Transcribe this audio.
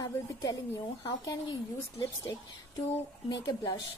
I will be telling you how can you use lipstick to make a blush.